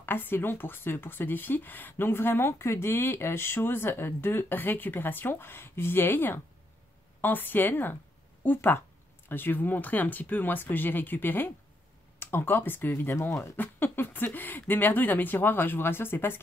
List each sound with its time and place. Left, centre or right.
0.0 s speech: left